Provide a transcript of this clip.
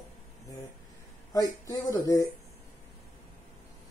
ね。はい、ということで、